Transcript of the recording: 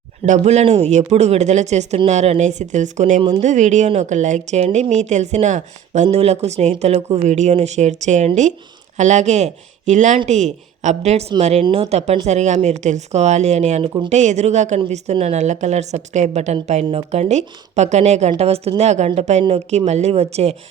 డబ్బులను ఎప్పుడు విడుదల చేస్తున్నారు అనేసి తెలుసుకునే ముందు వీడియోను ఒక లైక్ చేయండి. మీ తెలిసిన బంధువులకు, స్నేహితులకు వీడియోను షేర్ చేయండి. అలాగే ఇలాంటి అప్డేట్స్ మరెన్నో తప్పనిసరిగా మీరు తెలుసుకోవాలి అని అనుకుంటే ఎదురుగా కనిపిస్తున్న నల్ల colour subscribe button పైన నొక్కండి. పక్కనే గంట వస్తుంది. ఆ గంట పైన నొక్కి మళ్ళీ వచ్చే